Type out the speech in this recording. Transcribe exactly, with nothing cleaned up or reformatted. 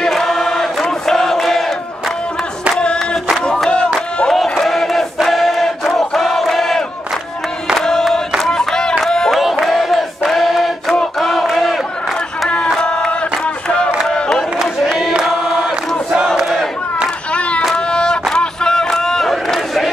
تساوم وفلسطين تقاوم وفلسطين تقاوم والرجعية تساوم.